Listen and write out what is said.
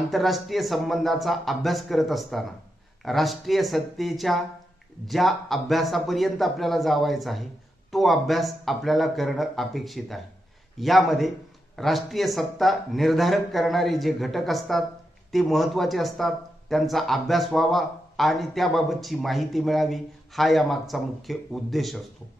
आंतरराष्ट्रीय संबंधाचा अभ्यास करत असताना राष्ट्रीय सत्तेच्या ज्या अभ्यासापर्यंत आपल्याला जावायचं आहे तो अभ्यास आपल्याला करणं अपेक्षित आहे. यामध्ये राष्ट्रीय सत्ता निर्धारक करणारे जे घटक असतात ते महत्त्वाचे असतात, त्यांचा अभ्यास व्हावा आणि त्याबाबतची माहिती मिळावी हा यामागचा मुख्य उद्देश असतो.